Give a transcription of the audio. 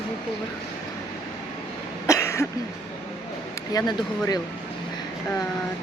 Поверх. Я не договорила.